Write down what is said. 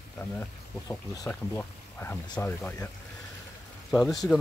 down there, or top of the second block. I haven't decided that yet. So this is going